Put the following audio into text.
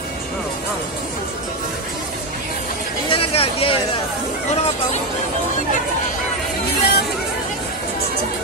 Iya.